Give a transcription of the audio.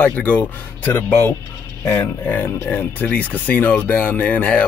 Like to go to the boat and to these casinos down there and have